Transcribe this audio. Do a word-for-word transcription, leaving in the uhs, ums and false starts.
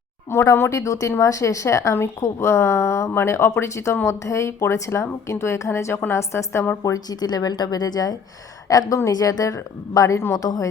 মোটামুটি দু তিন মাস এসে আমি খুব মানে অপরিচিতর মধ্যেই পড়েছিলাম, কিন্তু এখানে যখন আস্তে আস্তে আমার পরিচিতি লেভেলটা বেড়ে যায়, একদম নিজেদের বাড়ির মতো হয়ে।